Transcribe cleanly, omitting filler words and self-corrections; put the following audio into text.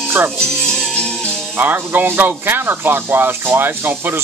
Treble. Alright, we're going to go counterclockwise twice. Going to put us